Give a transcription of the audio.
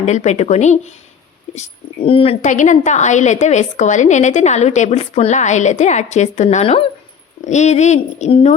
పెట్టుకొని తగినంత ఆయిల్ అయితే వేసుకోవాలి. నేనైతే 4 టేబుల్ స్పూన్ల ఆయిల్ అయితే యాడ్ చేస్తున్నాను. ఇది.